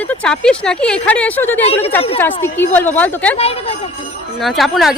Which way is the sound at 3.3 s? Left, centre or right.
Centre.